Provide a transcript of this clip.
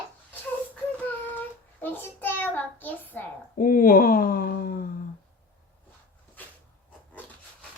철구다. 음식대로 먹겠어요. 우와.